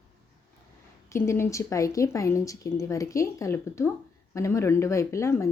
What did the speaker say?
కింది నుంచి పైకి, పైనుంచి కింది వరకు కలుపుతూ మనము రెండు వైపులా.